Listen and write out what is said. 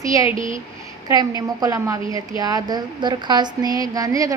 CID ક્રાઇમને મોકલવામાં આવી હતી. આ દરખાસ્તને ગાંધીનગર.